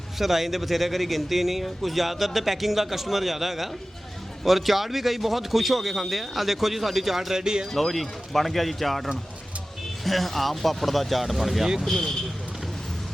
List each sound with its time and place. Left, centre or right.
0.2 s speech: centre
7.3 s speech: right
7.7 s speech: centre